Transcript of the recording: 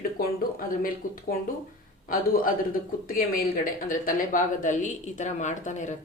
ಹಿಡ್ಕೊಂಡು ಅದ್ರ ಮೇಲೆ ಕುತ್ಕೊಂಡು ಅದು ಅದ್ರದ್ದು ಕುತ್ತಿಗೆ ಮೇಲ್ಗಡೆ, ಅಂದರೆ ತಲೆ ಭಾಗದಲ್ಲಿ ಈ ಥರ ಮಾಡ್ತಾನೆ ಇರುತ್ತೆ.